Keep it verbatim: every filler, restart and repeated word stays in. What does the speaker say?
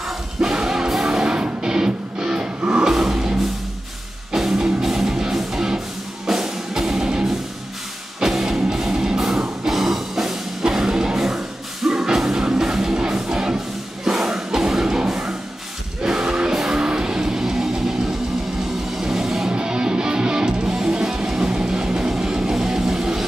(no speech)